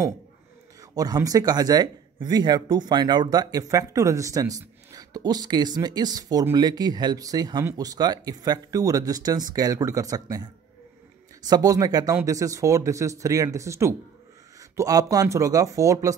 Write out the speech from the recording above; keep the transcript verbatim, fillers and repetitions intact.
हो और हमसे कहा जाए we have to find out the effective resistance, तो उस केस में इस फॉर्मूले की हेल्प से हम उसका effective resistance calculate कर सकते हैं। सपोज मैं कहता हूं this is four, this is three and this is two, तो आपका आंसर होगा फोर प्लस।